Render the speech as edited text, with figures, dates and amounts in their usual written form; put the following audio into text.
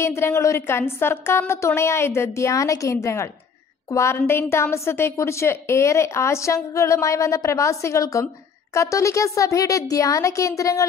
കേന്ദ്രങ്ങൾ ഒരുക്കാൻ സർക്കാരിന് തുണയായത് ധ്യാന കേന്ദ്രങ്ങൾ. ക്വാറന്റൈൻ താമസത്തെക്കുറിച്ച് ഏറെ ആശങ്കകളുമായി വന്ന പ്രവാസികൾക്കും കത്തോലിക്ക സഭയുടെ ധ്യാന കേന്ദ്രങ്ങൾ.